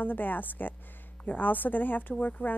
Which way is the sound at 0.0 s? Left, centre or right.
Left.